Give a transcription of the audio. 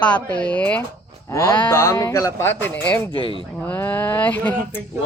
Kalapate. Wow, daming kalapate ni MJ. Uy.